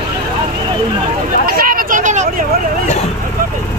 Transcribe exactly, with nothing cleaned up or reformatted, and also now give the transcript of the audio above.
ଚନ୍ଦନ।